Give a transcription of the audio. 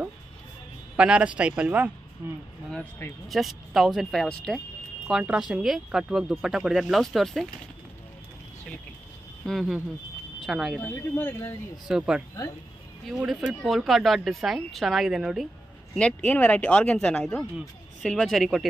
Banaras type ಅಲ್ವಾ? Banaras type. Just 1500 ಅಷ್ಟೇ. Contrast ನಿಮಗೆ ಕಟ್ ವರ್ಕ್ ದುಪ್ಪಟ್ಟ ಕೊಟ್ಟಿದ್ದಾರೆ. ಬ್ಲೌಸ್ ತೋರಿಸಿ. ಸಿಲ್ಕಿ. ಹ್ಞೂ ಹ್ಞೂ ಹ್ಞೂ ಚೆನ್ನಾಗಿದೆ. Super beautiful polka dot design ಚೆನ್ನಾಗಿದೆ ನೋಡಿ. ನೆಟ್ ಏನು ವೆರೈಟಿ? ಆರ್ಗೆನ್ಸನಾ ಇದು? ಸಿಲ್ವರ್ ಜರಿ ಕೊಟ್ಟಿದ್ದಾರೆ.